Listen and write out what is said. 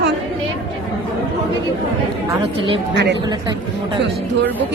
আর হচ্ছে লেফট ভেন্ট্রিকুলারটা একটু মোটা বেশি। ধরবো।